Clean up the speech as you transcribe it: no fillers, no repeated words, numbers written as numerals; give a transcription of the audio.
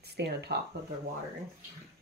stay on top of their watering.